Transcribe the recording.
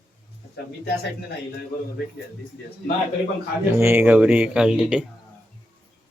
अच्छा, मी त्या साईडने नाही, बरोबर भेटली असती, दिसली असती. नाही, तरी पण खाली. आणि गौरी काढलेली.